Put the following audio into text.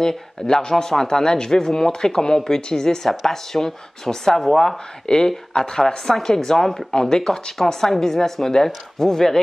De l'argent sur Internet. Je vais vous montrer comment on peut utiliser sa passion, son savoir et à travers 5 exemples, en décortiquant 5 business models, vous verrez.